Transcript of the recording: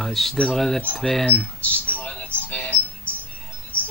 Icda dɣi ad tbayan.